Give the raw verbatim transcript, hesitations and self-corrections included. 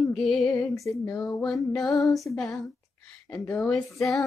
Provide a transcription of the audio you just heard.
Gigs that no one knows about. And though it sounds